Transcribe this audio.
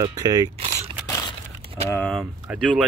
Cupcakes. I do like.